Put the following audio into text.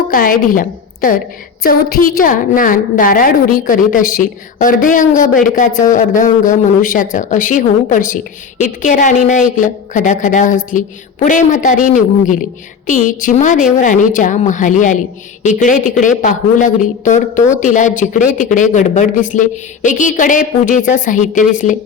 काय दिला तर चौथीच्या नान दाराडुरी करीत असशील, अर्धे अंग बेडकाचं अर्ध अंग मनुष्याचं अशी होऊन पडशील. इतके राणीनं ऐकलं, खदाखदा हसली. पुढे म्हातारी निघून गेली. ती चिमादेव राणीच्या महाली आली. इकडे तिकडे पाहू लागली तर तो तिला जिकडे तिकडे गडबड दिसले. एकीकडे पूजेचं साहित्य दिसले.